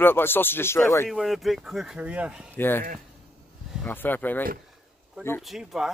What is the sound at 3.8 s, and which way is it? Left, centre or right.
Speech, centre.